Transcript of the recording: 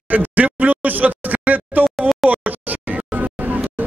Дивлюсь відкрито в очі.